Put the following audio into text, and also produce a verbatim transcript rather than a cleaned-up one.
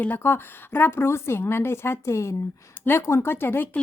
แล้วก็รับรู้เสียงนั้นได้ชัดเจน และคุณก็จะได้ก